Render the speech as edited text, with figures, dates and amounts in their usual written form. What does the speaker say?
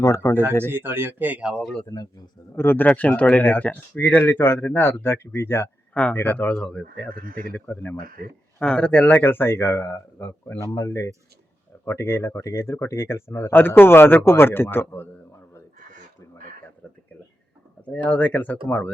ಮಾಡ್ಕೊಂಡಿದ್ದೀರಿ. ದ್ರಾಕ್ಷಿ ತೊಳೆಯೋಕೆ ಯಾವಾಗಲೂ ಅದನ್ನ ಉಪಯೋಗಿಸೋದು. ರುದ್ರಾಕ್ಷಿನ ತೊಳಿಲಿಕ್ಕೆ. ಸ್ಪೀಡಲ್ಲಿ ತೊಳೆದ್ರಿಂದ ರುದ್ರಾಕ್ಷಿ ಬೀಜ ಬೇಗ ತೊಳೆದು ಹೋಗುತ್ತೆ. ಅದನ್ನ ತೆಗಿಲಿಕ್ಕೂ ಅದನ್ನೇ ಮಾಡ್ತೀವಿ. ಆ ಥರದ್ದು ಎಲ್ಲ ಕೆಲಸ. ಈಗ ನಮ್ಮಲ್ಲಿ ಕೊಟ್ಟಿಗೆ ಇಲ್ಲ, ಕೊಟ್ಟಿಗೆ ಇದ್ರೆ ಕೊಟ್ಟಿಗೆ ಕೆಲಸ ಅದಕ್ಕೂ ಬರ್ತಿತ್ತು. ಮಾಡ್ಬೋದು, ಕೊಟ್ಟಿಗೆ ಕ್ಲೀನ್ ಮಾಡೋಕ್ಕೆ ಆ ಥರದ್ದಕ್ಕೆಲ್ಲ, ಅಥವಾ ಯಾವುದೇ ಕೆಲಸಕ್ಕೂ ಮಾಡ್ಬೋದು.